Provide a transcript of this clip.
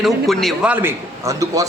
కొన్ని ఇవ్వాలి మీకు, అందుకోసం.